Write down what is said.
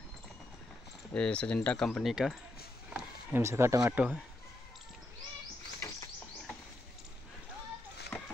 ये Syngenta company का Himshikha tomato है।